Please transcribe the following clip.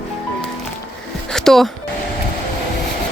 Хто?